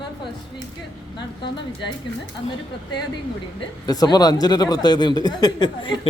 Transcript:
First week നടത്താമെന്ന് വിചാരിക്കുന്നത്. അന്നൊരു പ്രത്യേകതയും കൂടിയുണ്ട്. ഡിസംബർ 5-നൊരു പ്രത്യേകതയുണ്ട്.